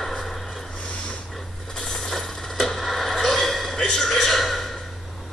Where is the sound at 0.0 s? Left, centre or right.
Centre.